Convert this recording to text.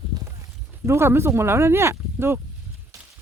ดูค่ะมันสุกหมดแล้วนะเนี่ย ดู